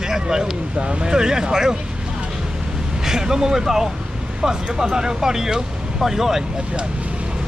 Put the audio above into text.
这100了，拢无买百哦，140了，130了，120了，120块来，来。